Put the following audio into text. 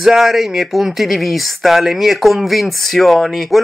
I miei punti di vista, le mie convinzioni, quello